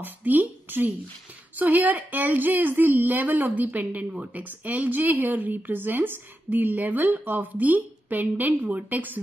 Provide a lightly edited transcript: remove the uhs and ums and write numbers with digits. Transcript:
The tree. So here LJ is the level of the pendant vertex. LJ here represents the level of the pendant vertex.